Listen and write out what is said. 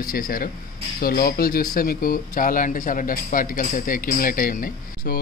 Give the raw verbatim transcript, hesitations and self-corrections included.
చేశారు. సో లోపల చూస్తే మీకు చాలా అంటే చాలా డస్ట్ పార్టికల్స్ అయితే అక్యుములేట్ అయి ఉన్నాయి. సో.